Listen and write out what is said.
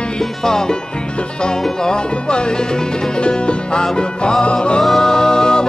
Follow Jesus all along the way. I will follow.